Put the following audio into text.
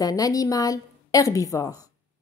un animal herbivore.